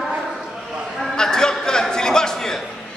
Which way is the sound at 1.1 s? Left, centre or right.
Centre.